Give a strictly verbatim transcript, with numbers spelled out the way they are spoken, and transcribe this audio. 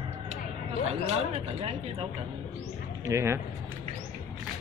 Nó tự lớn nó tự ấy chứ đâu cần. Vậy hả?